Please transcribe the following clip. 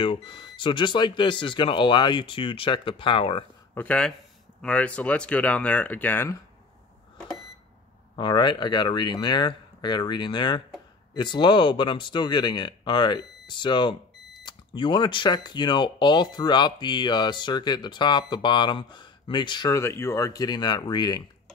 So just like this is going to allow you to check the power, okay? All right, so let's go down there again. All right, I got a reading there. I got a reading there. It's low, but I'm still getting it. All right, so you want to check, you know, all throughout the circuit, the top, the bottom, make sure that you are getting that reading.